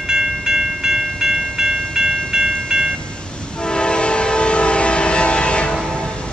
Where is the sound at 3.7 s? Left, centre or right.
Centre.